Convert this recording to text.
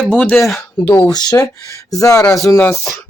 Буде довше. Зараз у нас.